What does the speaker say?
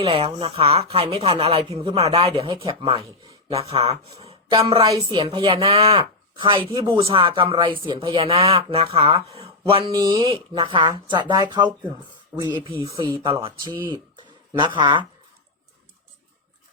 แล้วนะคะ ใครไม่ทันอะไรพิมพ์ขึ้นมาได้เดี๋ยวให้แคปใหม่นะคะ กำไรเสียนพญานาค ใครที่บูชากำไรเสียนพญานาคนะคะ วันนี้นะคะจะได้เข้ากลุ่ม VIP ฟรีตลอดชีพนะคะ